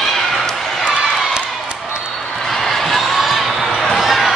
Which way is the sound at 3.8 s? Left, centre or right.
Centre.